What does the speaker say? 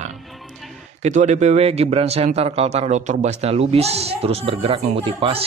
Ketua DPW Gibran Center Kaltara Dr. Bastina Lubis terus bergerak memotivasi.